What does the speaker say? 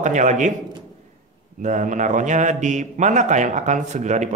Lagi dan menaruhnya di manakah yang akan segera.